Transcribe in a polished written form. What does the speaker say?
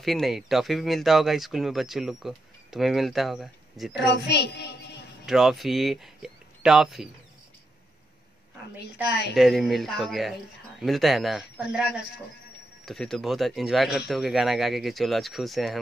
नहीं, टॉफी भी मिलता होगा स्कूल में बच्चों लोग को, तुम्हें मिलता होगा जितने trophy, trophy, toffee. हाँ, मिलता है। डेयरी मिल्क हो गया, मिलता है ना 15 अगस्त को। तो फिर तो बहुत एंजॉय करते होगे गाना गा के कि चलो आज खुश हैं हम।